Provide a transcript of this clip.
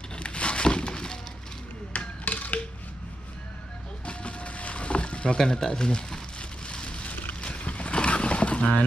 Keluarkan letak sini.